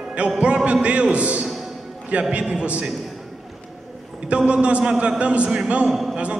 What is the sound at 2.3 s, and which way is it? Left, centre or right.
Speech, right.